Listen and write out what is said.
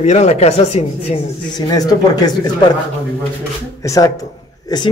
Vieran la casa sin esto porque es parte. Exacto. Es